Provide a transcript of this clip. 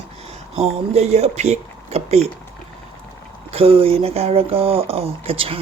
หอมเยอะๆพริกกะปิ เคยนะคะ แล้วก็กระชาย